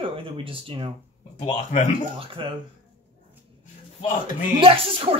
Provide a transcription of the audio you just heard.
And then we just, you know, block them. Block them. Fuck me. Nexus Core.